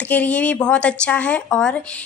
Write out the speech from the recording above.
के लिए भी बहुत अच्छा है और।